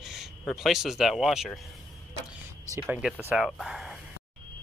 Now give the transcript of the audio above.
Replaces that washer. See if I can get this out.